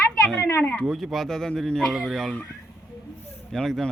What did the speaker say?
கேக்குறேன் நானு. தூக்கி பார்த்தா தான் தெரியும் நீ எவ்வளோ பெரிய ஆளுன்னு. எனக்கு தானே.